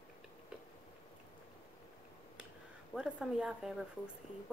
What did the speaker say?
What are some of y'all favorite foods to eat?